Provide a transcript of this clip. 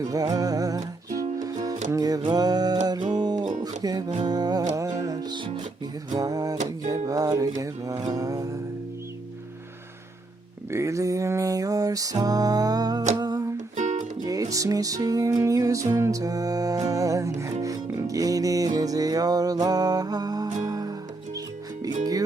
Geber, geber, of geber, geber, geber, geber. Bilmiyorsam geçmişim yüzünden gelir diyorlar. Bir gün.